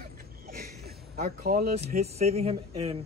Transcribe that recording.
Archolos saving him in.